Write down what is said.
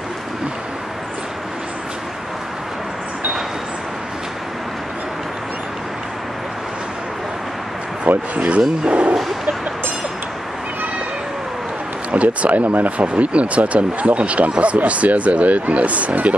Freundlichen Sinn. Und jetzt zu einer meiner Favoriten, und zwar zu einem Knochenstand, was wirklich sehr, sehr selten ist. Dann geht